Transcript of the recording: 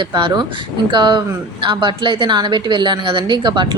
చెప్పారు. ఇంకా ఆ బట్టలు అయితే నానబెట్టి వెళ్ళాను కదండి. ఇంకా బట్టలు.